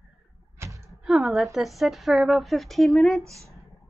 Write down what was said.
I'm gonna let this sit for about 15 minutes.